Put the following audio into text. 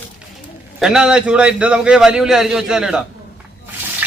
എണ്ണ നന്നായി ചൂടായിട്ടുണ്ട്. നമുക്ക് ഈ വലിയ ഉള്ളി അരിഞ്ഞു വെച്ചാൽ ഇടാം.